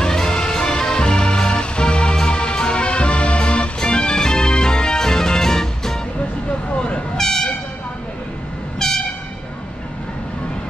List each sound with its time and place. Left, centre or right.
0.0 s music: centre
7.2 s train: centre
8.7 s train: centre